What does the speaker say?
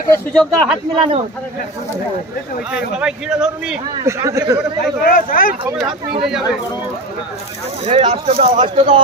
সুযোগ দাও হাত মেলানো। সবাই ঘিরে ধরুনি, সবাই হাত মিলে যাবে। আসতে দাও, আসতে দাও।